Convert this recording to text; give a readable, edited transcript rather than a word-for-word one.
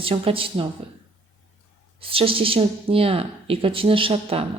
Ściągać nowych. Strzeżcie się dnia i godziny szatana.